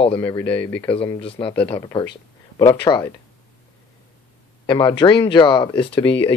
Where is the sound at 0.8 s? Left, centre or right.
Centre.